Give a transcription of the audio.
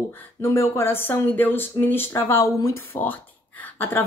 no meu coração e Deus ministrava algo muito forte através